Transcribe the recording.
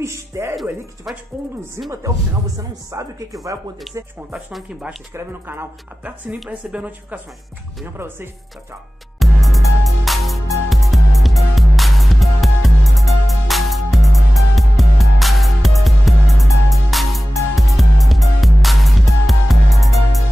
Mistério ali que vai te conduzindo até o final, você não sabe o que que vai acontecer. Os contatos estão aqui embaixo, se inscreve no canal, aperta o sininho para receber notificações. Beijão pra vocês, tchau, tchau.